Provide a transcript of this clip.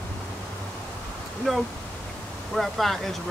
You know what I find interesting?